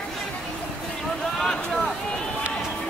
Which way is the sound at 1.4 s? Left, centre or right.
Centre.